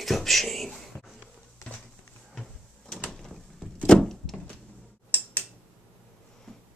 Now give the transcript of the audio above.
Wake up, Shane.